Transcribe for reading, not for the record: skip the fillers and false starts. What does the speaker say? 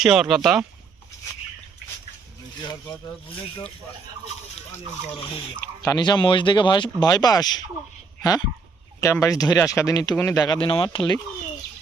হওয়ার কথা। তানিশা, মহিষ দেখে ভয় ভয় পাস? হ্যাঁ, কেমন পারিস ধরে আসকা দিন, একটুকুনি দেখা দিন আমার খালি।